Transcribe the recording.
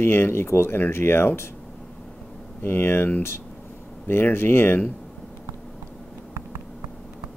In equals energy out, and the energy in